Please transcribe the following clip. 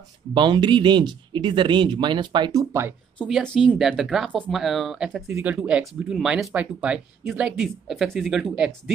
boundary range. It is the range minus pi to pi. So we are seeing that the graph of fx is equal to x between minus pi to pi is like this. Fx is equal to x.